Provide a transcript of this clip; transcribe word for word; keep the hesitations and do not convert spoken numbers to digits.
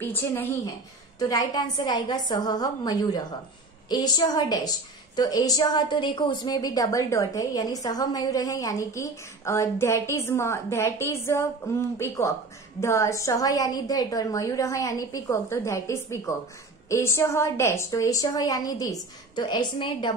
पीछे नहीं है, तो राइट आंसर आएगा सह मयूरः। एषः डैश, तो एषः तो देखो उसमें भी डबल डॉट है, यानी सह मयूर है, यानी कि that is that is peacock, the सह यानी दैट और मयूरः यानी पीकॉक, तो that is peacock. एषः डैश, तो एषः यानी दिस, तो एस में।